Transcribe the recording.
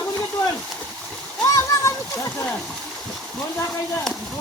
तोंड. तोंड झाकायचं.